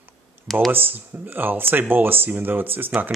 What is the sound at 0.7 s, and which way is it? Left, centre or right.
Speech, right.